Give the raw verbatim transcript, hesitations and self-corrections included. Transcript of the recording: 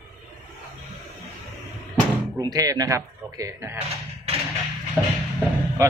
กรุงเทพนะครับ โอเคนะฮะ ก็